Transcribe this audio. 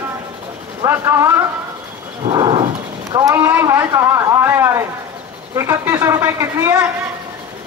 मैं कंवरलाल भाई कहाँ है? अरे अरे 3100 रुपए कितनी है?